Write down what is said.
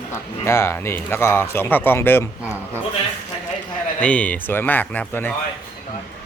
นี่แล้วก็สวมเข้ากองเดิม ครับ นี่สวยมากนะครับตัวนี้